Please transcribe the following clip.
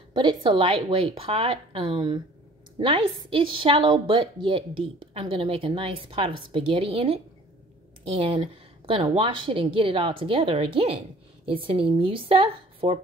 But it's a lightweight pot. Nice, it's shallow, but yet deep. I'm going to make a nice pot of spaghetti in it. And I'm going to wash it and get it all together again. It's an Imusa 4.